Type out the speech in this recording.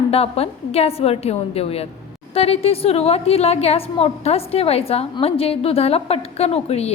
आपण गॅसवर ठेवून देऊयात. तरी ती सुरुवातीला गॅस मोठाच ठेवायचा, म्हणजे दुधाला पटकन उकळी.